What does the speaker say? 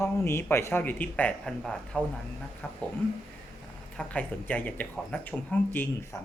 ห้องนี้ปล่อยเช่าอยู่ที่ 8,000 บาทเท่านั้นนะครับผม ถ้าใครสนใจอยากจะขอนัดชมห้องจริงสา